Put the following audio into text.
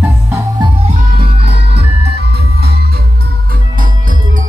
(no speech)